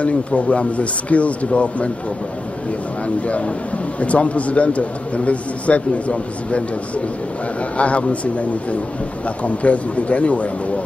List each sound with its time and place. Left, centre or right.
0.0 s a man's voice: left
3.3 s a man's voice: left
7.7 s a man's voice: left